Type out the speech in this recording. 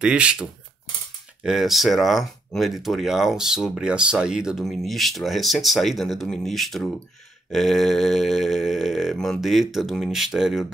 Texto será um editorial sobre a saída do ministro, a recente saída, né, do ministro Mandetta, do Ministério.